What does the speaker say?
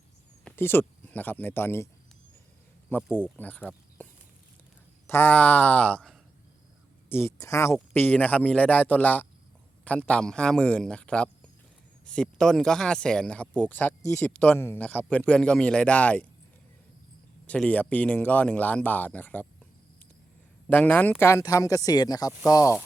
ที่สุดนะครับในตอนนี้ มาปลูกนะครับ ถ้า อีก 5-6 ปีนะครับ มีรายได้ต้นละ ขั้นต่ำ50,000นะครับ 10 ต้นก็ 500,000นะครับ ปลูกสัก 20 ต้นนะครับ เพื่อนๆก็มีรายได้ เฉลี่ยปีหนึ่งก็ 1 ล้านบาทนะครับ ดังนั้นการทำเกษตรนะครับก็